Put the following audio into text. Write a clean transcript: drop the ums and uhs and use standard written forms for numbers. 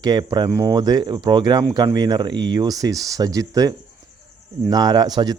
K Pramod, programme convener UC Sajith.